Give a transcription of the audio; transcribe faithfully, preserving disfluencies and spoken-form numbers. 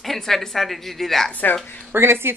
And so I decided to do that. So we're gonna see if